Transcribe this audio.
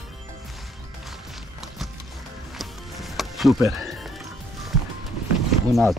Super. Un alt.